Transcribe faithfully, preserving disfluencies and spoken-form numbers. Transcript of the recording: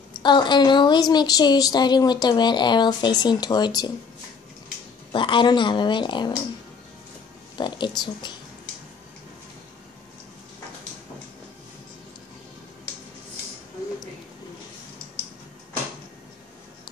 Oh, and always make sure you're starting with the red arrow facing towards you. But I don't have a red arrow. But it's okay.